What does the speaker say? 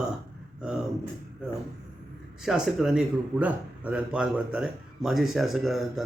ಶಾಸಕರು ಅನೇಕರು ಕೂಡ ಅದರಲ್ಲಿ ಪಾಲ್ಗೊಳ್ತಾರೆ. ಮಾಜಿ ಶಾಸಕರಾದಂಥ.